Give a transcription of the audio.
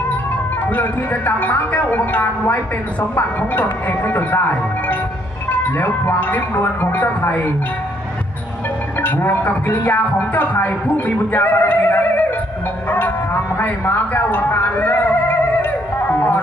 เพื่อที่จะจับม้าแก้วอุปการไว้เป็นสมบัติของตนเองให้จนได้ แล้วความนิ่มนวลของเจ้าไทย บวกกับกิริยาของเจ้าไทยผู้มีบุญญาบารมีนั้น ทำให้ม้าแก้วอุปการเริ่ม อ่อน